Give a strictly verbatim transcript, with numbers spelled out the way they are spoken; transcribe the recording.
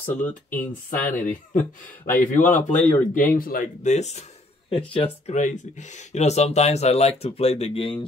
Absolute insanity. Like if you wanna play your games like this, it's just crazy. You know, sometimes I like to play the games.